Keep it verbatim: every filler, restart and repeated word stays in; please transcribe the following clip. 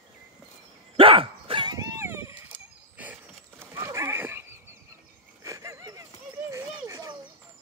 Ah!